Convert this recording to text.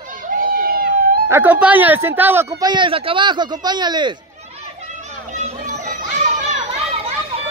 Acompáñales, centavo, acompáñales acá abajo, acompáñales.